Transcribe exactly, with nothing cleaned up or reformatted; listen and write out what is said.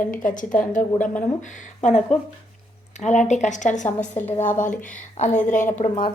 ఖచ్చితంగా కూడా మనము మనకు అలాంటి కష్టాలు సమస్యలు రావాలి. అలా ఎదురైనప్పుడు.